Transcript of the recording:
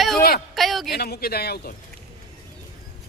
કયું ગીત? કયું ગીત? એને મૂકી દે, અહીંયા આવતો.